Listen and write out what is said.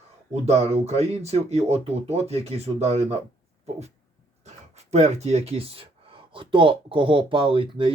Удари українців, і отут от якісь удари на вперті якісь, хто кого палить, не.